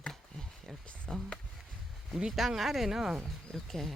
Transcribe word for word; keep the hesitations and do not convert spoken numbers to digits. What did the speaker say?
예, 이렇게 해서 우리 땅 아래는 이렇게.